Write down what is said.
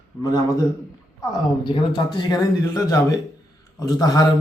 মানে আমাদের যেখানে চাচ্ছি সেখানে নিডলটা যাবে, অযথা হাড়ের।